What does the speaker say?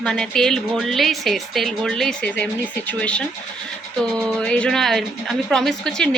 মানে তেল ভরলেই শেষ, তেল ভরলেই শেষ, এমনি সিচুয়েশন। তো এই জন্য আমি প্রমিস করছি।